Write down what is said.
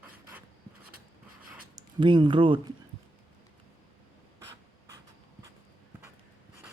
วิ่งรูด